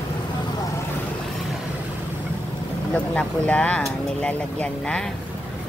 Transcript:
Itlog na pula, nilalagyan na.